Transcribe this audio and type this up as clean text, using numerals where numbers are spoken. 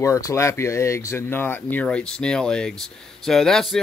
were tilapia eggs and not nerite snail eggs. So that's the